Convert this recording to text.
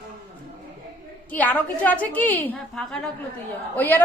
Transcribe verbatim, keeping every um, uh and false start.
কি আরো কিছু আছে কি? হ্যাঁ, ফাঁকা রাখলো তো। ওই।